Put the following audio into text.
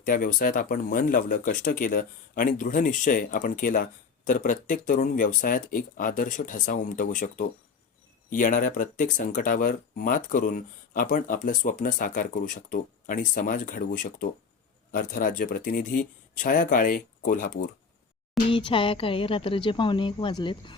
त्या व्यवसायात आपण मन लावलं, कष्ट केलं आणि दृढनिश्चय आपण केला तर प्रत्येक तरुण व्यवसायात एक आदर्श ठसा उमटवू शकतो. येणाऱ्या प्रत्येक संकटावर मात करून आपण आपलं स्वप्न साकार करू शकतो आणि समाज घडवू शकतो. अर्थराज्य प्रतिनिधी छाया काळे, कोल्हापूर. मी छाया काळे. रात्रीचे 12:45 वाजलेत.